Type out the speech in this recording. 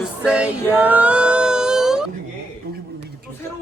여기 느낌.